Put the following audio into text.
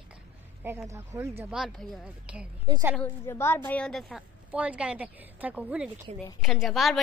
ݙیکھاں تہاکوں ہݨ جبار بھائی ہوراں ݙکھیندے۔ انشاءاللہ ہݨ جبار بھائی ہوراں تے اساں پہنچ ڳئے تے تہاکوں ہݨ ݙکھیندے۔ ݙیکھاں جبار بھائی۔